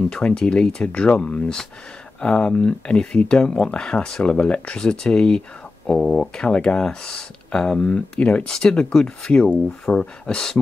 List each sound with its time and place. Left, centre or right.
0.1 s speech: centre
5.9 s speech: centre; by 8.5 s left
8.5 s speech: centre